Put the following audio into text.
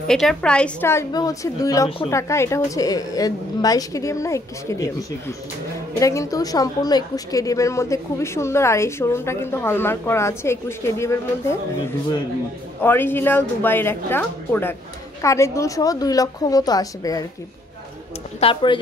এটার প্রাইসটা আসবে হচ্ছে 2 লক্ষ টাকা। এটা হচ্ছে 22 কেডিএম না 21 কেডিএম? এটা কিন্তু সম্পূর্ণ 21 কেডিএম এর মধ্যে খুবই সুন্দর। আর এই শোরুমটা কিন্তু হলমার্ক করা আছে 21 কেডিএম এর মধ্যে, অরিজিনাল দুবাইয়ের একটা প্রোডাক্ট। কানের দুল সহ 2 লক্ষ মতো আসবে আর কি। তারপরে।